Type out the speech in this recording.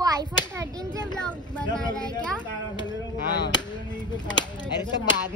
IPhone 13 से blog बना रहा है क्या? हाँ। अरे, सब बाद।